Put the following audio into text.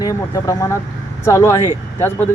मोठ्या प्रमाणात चालू आहे. त्याच पद्धतीने.